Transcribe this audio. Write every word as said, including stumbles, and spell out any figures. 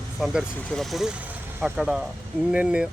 సందర్శించినప్పుడు అక్కడ నిన్న.